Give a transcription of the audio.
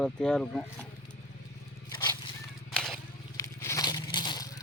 வளர்த்தியாக இருக்கும்.